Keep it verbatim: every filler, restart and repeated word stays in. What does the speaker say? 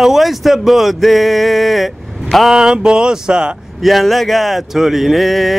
Waysta boode aan boosa yaan laga toline.